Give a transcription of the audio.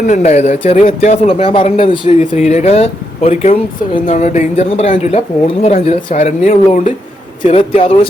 ഉണ്ടായത്, ചെറിയ വ്യത്യാസമുള്ളൂ. അപ്പോൾ ഞാൻ പറഞ്ഞിട്ടുണ്ടായിരുന്നു ശ്രീരേഖ ഒരിക്കലും എന്താണ് ഡേഞ്ചർ എന്ന് പറയാൻ പറ്റില്ല, പോണെന്ന് പറയാൻ പറ്റില്ല. ശരണ്യ ഉള്ളതുകൊണ്ട് ചെറിയ വ്യത്യാസമുള്ള.